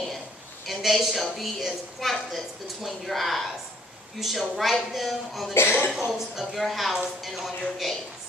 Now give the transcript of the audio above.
And they shall be as frontlets between your eyes. You shall write them on the doorposts of your house and on your gates.